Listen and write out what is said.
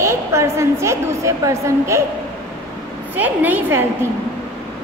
एक पर्सन से दूसरे पर्सन के से नहीं फैलती।